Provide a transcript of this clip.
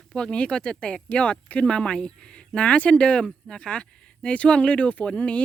พวกนี้ก็จะแตกยอดขึ้นมาใหม่หนาเช่นเดิมนะคะ ในช่วงฤดูฝนนี้